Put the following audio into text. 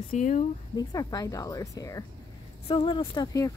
You. These are $5 here. So little stuff here.